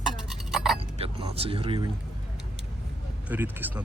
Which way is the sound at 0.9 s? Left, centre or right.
Centre.